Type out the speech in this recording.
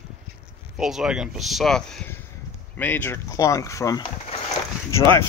Volkswagen Passat, major clunk from drive.